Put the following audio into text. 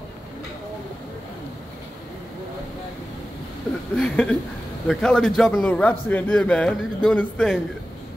Yo, Kala be dropping little raps here and there, man. He be doing his thing.